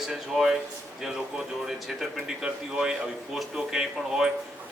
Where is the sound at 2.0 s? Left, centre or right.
Centre.